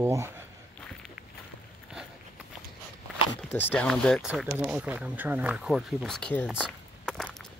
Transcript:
I'll put this down a bit so it doesn't look like I'm trying to record people's kids.